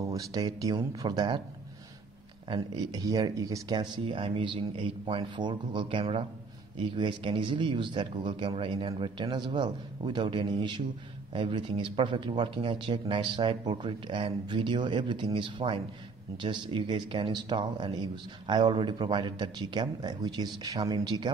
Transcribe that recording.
Stay tuned for that. And here you guys can see I'm using 8.4 Google Camera. You guys can easily use that Google Camera in Android 10 as well without any issue. Everything is perfectly working. I check night sight, portrait and video, everything is fine. Just you guys can install and use. I already provided that Gcam, which is Shamim Gcam.